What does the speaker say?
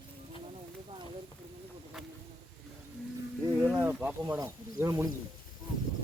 இதெல்லாம் பார்ப்போம் மேடம், இதெல்லாம் முடிஞ்சு.